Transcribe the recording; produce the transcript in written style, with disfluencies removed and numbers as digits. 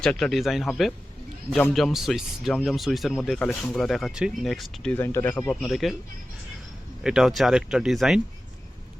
একটা ডিজাইন হবে জমজম সুইস, জমজম সুইসের মধ্যে কালেকশনগুলো দেখাচ্ছি। নেক্সট ডিজাইনটা দেখাবো আপনাদেরকে। এটা হচ্ছে আরেকটা ডিজাইন।